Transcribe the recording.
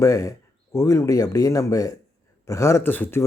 கோவிலுடைய அப்படியே நம்ம பிரகாரத்தை சுற்றி.